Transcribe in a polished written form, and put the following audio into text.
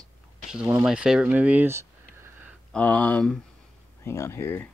which is one of my favorite movies. Hang on here.